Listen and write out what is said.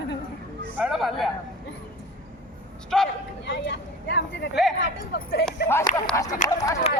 Madam हल्ल्या. Stop. Play. Fast, fast, थोडं fast.